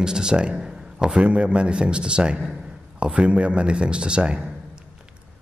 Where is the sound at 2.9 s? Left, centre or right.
Right.